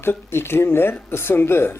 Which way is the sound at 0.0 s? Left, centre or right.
Left.